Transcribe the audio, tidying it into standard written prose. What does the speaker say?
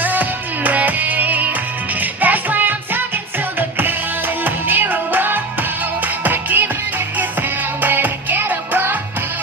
Me. That's why I'm talking to the girl in the mirror. Whoa. Like even if you're down, better get up. Whoa.